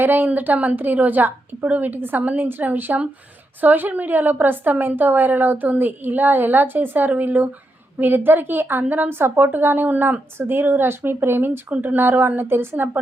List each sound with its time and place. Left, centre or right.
0.0 s a woman's voice: right